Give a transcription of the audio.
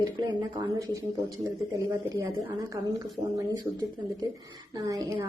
பேருக்குள்ள என்ன கான்வர்சேஷன் போச்சுங்கிறது தெளிவாக தெரியாது. ஆனால் கவினுக்கு ஃபோன் பண்ணி சுர்ஜித் வந்துட்டு